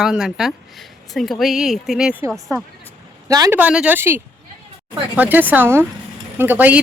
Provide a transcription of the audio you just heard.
ఉందంట. సో ఇంకా పోయి తినేసి వస్తాం. రాండి భాను జోషి, వచ్చేస్తాము. ఇంకా పోయి.